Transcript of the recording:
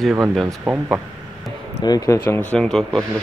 Vandens pompa. Reikia čia nusiimt tuos.